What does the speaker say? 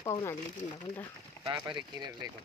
पाहुनाहरूले दिनुभएको नि त। पापाले किनेर ल्याएको।